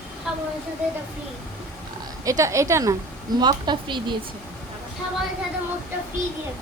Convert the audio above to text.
সাবানের সাথে এটা ফ্রি। এটা এটা না, মগটা ফ্রি দিয়েছে। সাবানের সাথে মগটা ফ্রি দিয়েছে।